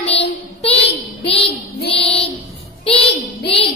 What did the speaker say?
Pig, big, big, pig, big.